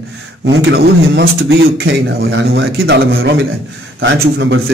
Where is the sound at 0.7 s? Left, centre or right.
Right.